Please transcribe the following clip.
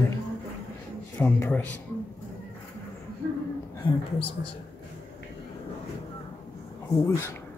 Thumb press. Hand presses. Horse.